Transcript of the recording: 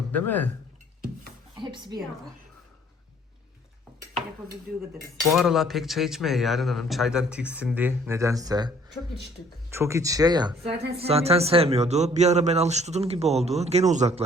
Değil mi? Hepsi bir arada. Yapabildiği kadar. Bu aralar pek çay içmeye Yaren Hanım. Çaydan tiksindi nedense. Çok içtik. Çok içiyor ya. Zaten Zaten sevmiyordu. Bir ara ben alıştırdım gibi oldu. Gene uzaklaştı.